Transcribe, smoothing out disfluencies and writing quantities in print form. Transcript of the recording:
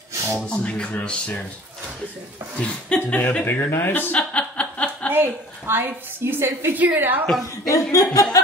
All the scissors are upstairs. Do they have bigger knives? Hey, you said figure it out. I'm figuring it out.